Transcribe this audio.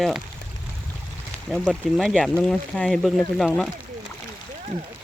แล้ว เดี๋ยวบัดสิมายามลงมาถ่ายให้เบิ่งนะพี่น้องเนาะ